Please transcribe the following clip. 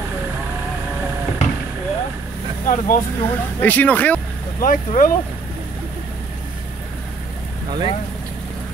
Ja. Nou, dat was het, jongens. Is hij nog heel? Het lijkt er wel op. Alleen.